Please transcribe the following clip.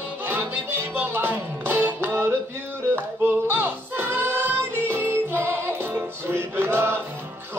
Happy people like. What a beautiful sunny day. Sweeping up.